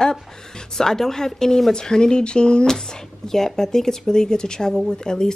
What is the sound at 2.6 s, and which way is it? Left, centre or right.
A woman's voice, centre.